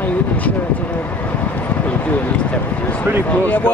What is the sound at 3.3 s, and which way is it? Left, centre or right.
Speech, left.